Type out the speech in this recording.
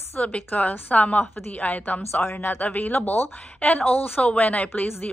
because some of the items are not available, and also when I place the